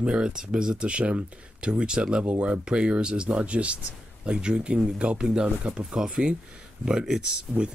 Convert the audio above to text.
Merit, B'ezrat Hashem, to reach that level where our prayers is not just like drinking, gulping down a cup of coffee, but it's with